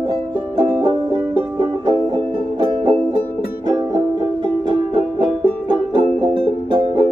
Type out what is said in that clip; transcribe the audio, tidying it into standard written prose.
(no speech)